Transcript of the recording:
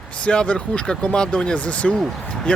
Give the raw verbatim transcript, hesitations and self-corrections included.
Вся верхушка командування З С У.